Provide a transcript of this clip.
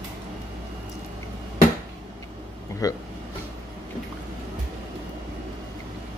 おいしい。